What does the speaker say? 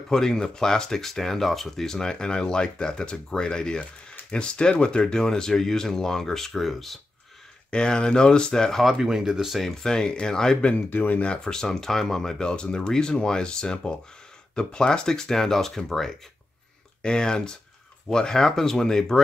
Putting the plastic standoffs with these, and I like that. That's a great idea. Instead, what they're doing is they're using longer screws. And I noticed that Hobbywing did the same thing, and I've been doing that for some time on my builds. And the reason why is simple. The plastic standoffs can break. And what happens when they break,